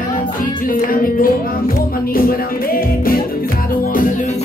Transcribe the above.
See, just let me go. I'm on my knees when I'm begging, 'cause I don't wanna lose.